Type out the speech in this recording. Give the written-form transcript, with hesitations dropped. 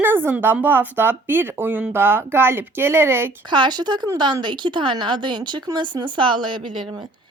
En azından bu hafta bir oyunda galip gelerek karşı takımdan da iki tane adayın çıkmasını sağlayabilir mi?